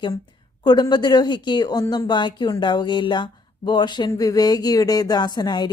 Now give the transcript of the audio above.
കുടുംബദ്രോഹിക്ക് ഒന്നും ബാക്കിയുണ്ടാവുകയില്ല. ഭോഷൻ വിവേകിയുടെ ദാസനായിരിക്കും.